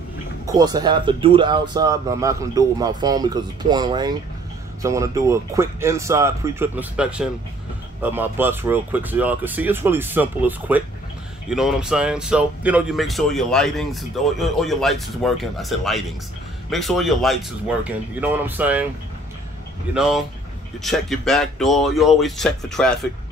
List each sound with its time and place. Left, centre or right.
0.5 s speech: centre
19.9 s speech: centre